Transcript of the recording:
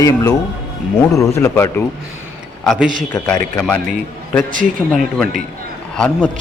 ఆలయంలో 3 రోజుల పాటు అభిషేక కార్యక్రమాన్ని ప్రత్యేకమైనటువంటి హనుమత్.